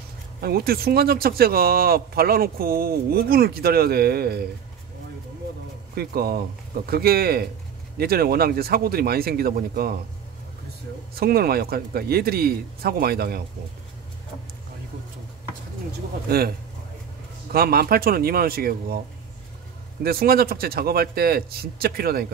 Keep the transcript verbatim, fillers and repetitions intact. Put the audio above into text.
아니 어떻게 순간접착제가 발라놓고 오 분을 기다려야 돼. 와, 이거 너무하다. 그러니까, 그러니까 그게 예전에 워낙 이제 사고들이 많이 생기다 보니까 그랬어요? 성능을 많이 역할, 그러니까 얘들이 사고 많이 당해갖고. 아, 이거 저 사진 좀 찍어가지고. 예. 그 한 만 팔천 원, 이만 원씩이에요, 그거. 근데 순간접착제 작업할 때 진짜 필요하다니까.